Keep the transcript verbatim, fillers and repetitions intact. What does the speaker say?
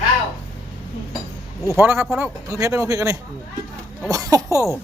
โอ้พอแล้วครับพอแล้วมันเผ็ดได้มันเผ็ดกันนี่ โอ้โห